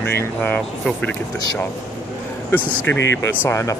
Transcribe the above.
Feel free to give this a shot. This is Skinny, but signing off.